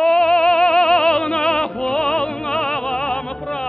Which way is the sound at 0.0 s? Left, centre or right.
Centre.